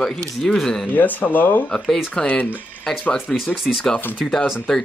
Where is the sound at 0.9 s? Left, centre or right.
Left.